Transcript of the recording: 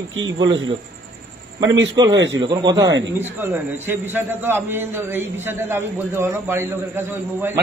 কি বলেছিল? মানে মিস কল হয়েছিল, কোনো কথা হয়নি? মিস কল হয়নি। সে বিষয়টা তো আমি, এই বিষয়টা তো আমি বলতে পারবো না, বাড়ির লোকের কাছে ওই মোবাইল।